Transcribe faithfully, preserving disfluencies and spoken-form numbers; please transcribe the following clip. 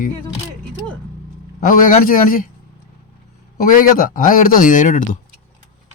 ഇത് ഇത് ആ ഉപയോഗ- കാണിച്ച് കാണിച്ച് ഉപയോഗിക്കാത്ത ആ എടുത്തോ, നീ ധൈര്യമായിട്ട് എടുത്തോ.